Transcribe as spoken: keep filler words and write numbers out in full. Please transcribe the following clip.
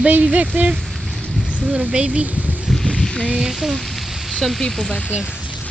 Baby back there. It's a little baby. Yeah, come on. Some people back there.